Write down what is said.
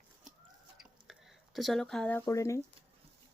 তো চলো খাওয়া দাওয়া করে নিই।